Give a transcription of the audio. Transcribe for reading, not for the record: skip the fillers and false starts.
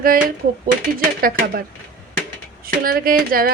সোনারগাঁয়ের খুব ঐতিহ্য একটা খাবার। সোনারগাঁয়ে যারা